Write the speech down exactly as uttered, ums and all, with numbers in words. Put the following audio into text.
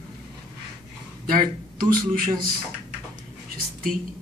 There are two solutions, which is T.